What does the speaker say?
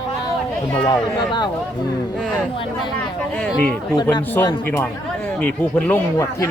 เพิ่นมาเว้า มาเว้า อืม เออ นี่ผู้เพิ่นส่งพี่น้อง นี่ผู้เพิ่นลงงวดที่